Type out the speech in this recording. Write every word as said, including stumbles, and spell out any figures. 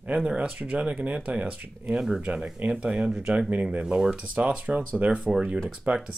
And they're estrogenic and anti-androgenic. Anti-androgenic meaning they lower testosterone, so therefore you would expect to